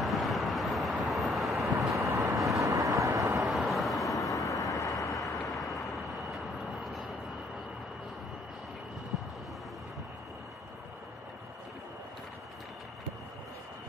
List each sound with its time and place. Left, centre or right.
0.0 s vehicle: centre
2.0 s vehicle: right
2.5 s vehicle: right
3.4 s vehicle: centre
4.4 s vehicle: left
5.1 s vehicle: centre